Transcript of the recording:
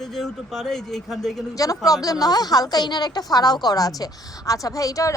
যেহেতু পারে, এই যে এখান থেকে কিন্তু যেন প্রবলেম না হয়, হালকা ইনার একটা ফাড়াও করা আছে। আচ্ছা ভাই, এটার